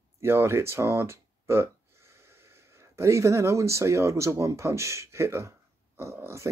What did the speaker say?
Yarde hits hard, but even then, I wouldn't say Yarde was a one-punch hitter. I think